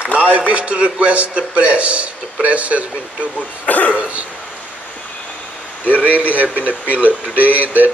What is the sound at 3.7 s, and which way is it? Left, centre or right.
Speech, left.